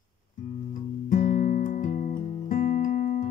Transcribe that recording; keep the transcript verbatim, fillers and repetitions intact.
(no speech)